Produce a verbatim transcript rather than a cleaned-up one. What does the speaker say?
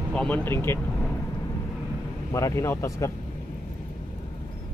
Common trinket, Marathi नाव तस्कर.